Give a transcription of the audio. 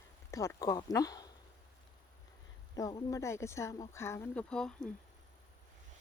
ทอดกรอบเนาะ ดอกมันบ่ได้ก็ซ่าง เอาขามันก็พอ